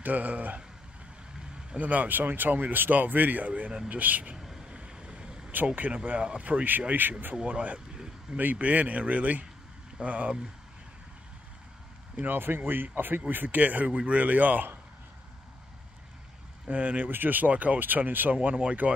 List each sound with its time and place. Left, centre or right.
0.0 s speech: right
1.8 s speech: right
4.6 s vehicle: centre
5.8 s speech: right
7.3 s speech: right
12.2 s speech: right
16.6 s speech: right
17.1 s speech: right
18.3 s speech: right